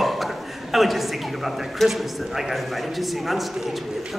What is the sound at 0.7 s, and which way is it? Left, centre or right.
A man's voice, centre.